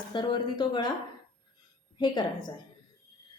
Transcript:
अस्तरवरती तो गळा हे करायचा आहे.